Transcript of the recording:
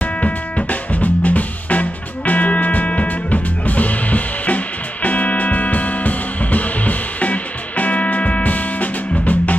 (no speech)